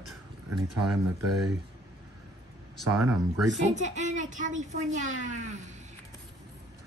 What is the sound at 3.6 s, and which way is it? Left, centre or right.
Speech, right.